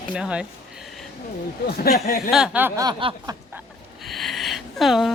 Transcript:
মনে হয়।